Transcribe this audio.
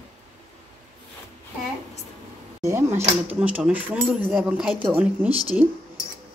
হ্যাঁ। মাশাআল্লাহ, তরমুজটা অনেক সুন্দর হয়েছে এবং খাইতে অনেক মিষ্টি।